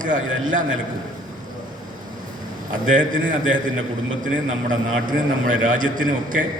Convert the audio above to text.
ഇതെല്ലാ നിലക്കും അദ്ദേഹത്തിന്, അദ്ദേഹത്തിന്റെ കുടുംബത്തിന്, നമ്മുടെ നാട്ടിന്, നമ്മുടെ രാജ്യത്തിനും ഒക്കെ.